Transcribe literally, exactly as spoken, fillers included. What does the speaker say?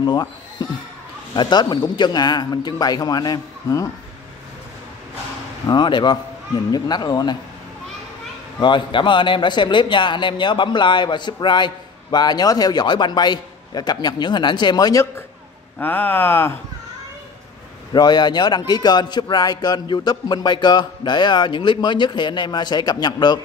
Luôn á. À, Tết mình cũng trưng à, mình trưng bày không à anh em. Ừ. Đó, đẹp không? Nhìn nhức nách luôn anh em. Rồi, cảm ơn anh em đã xem clip nha. Anh em nhớ bấm like và subscribe và nhớ theo dõi fanpage để cập nhật những hình ảnh xe mới nhất. À. Rồi nhớ đăng ký kênh, subscribe kênh YouTube Minh Biker để những clip mới nhất thì anh em sẽ cập nhật được.